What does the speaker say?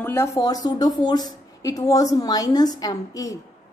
Formula for pseudo force, it was minus ma.